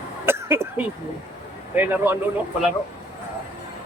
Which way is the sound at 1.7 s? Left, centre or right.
Centre.